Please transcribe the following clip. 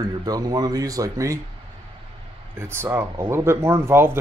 And you're building one of these like me, it's a little bit more involved.